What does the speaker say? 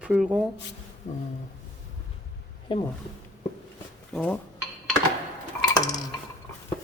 풀고 해머.